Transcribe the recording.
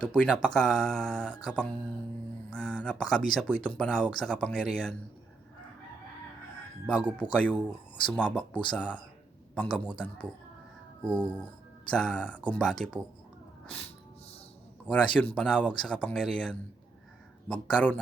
Ito po'y napakabisa po itong panawag sa kapangyarihan bago po kayo sumabak po sa panggamutan po o sa kumbate po. Orasyon panawag sa kapangyarihan, magkaroon.